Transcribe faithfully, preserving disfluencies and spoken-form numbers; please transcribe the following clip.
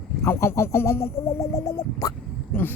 เอาเอาเอาเอาเอาเอาเอาเอาเอา